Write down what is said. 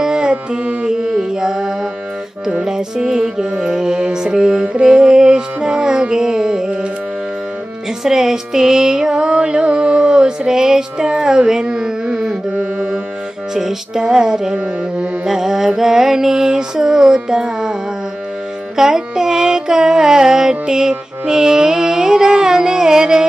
ಆರತಿಯ ತುಳಸಿಗೆ ಶ್ರೀಕೃಷ್ಣಗೆ. ಸೃಷ್ಟಿಯೋಳು ಶ್ರೇಷ್ಠವೆಂದು ಶಿಷ್ಟರೆಲ್ಲ ಗಣಿಸುತ್ತ ಕಟ್ಟೆ ಕಟ್ಟಿ ನೀರ ನೆರೆ.